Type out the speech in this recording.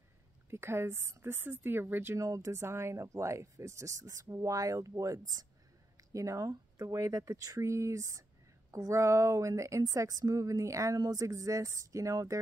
Because this is the original design of life. It's just this wild woods, you know, the way that the trees grow and the insects move and the animals exist, you know,